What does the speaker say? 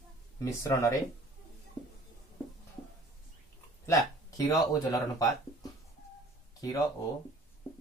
ମିଶ୍ରଣରେ ହେଲା କ୍ଷୀର ଓ ଜଳର ଅନୁପାତ, କ୍ଷୀର ଓ।